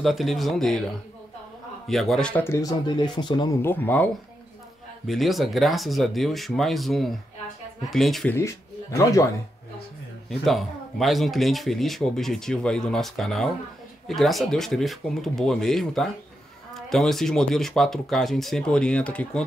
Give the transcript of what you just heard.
Da televisão dele, ó. E agora está a televisão dele aí funcionando normal. Beleza? Graças a Deus, mais um cliente feliz. Não é não, Johnny? Então, mais um cliente feliz, que é o objetivo aí do nosso canal. E graças a Deus, a TV ficou muito boa mesmo, tá? Então, esses modelos 4K, a gente sempre orienta que quanto